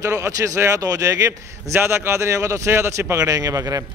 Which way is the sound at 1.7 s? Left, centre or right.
Right.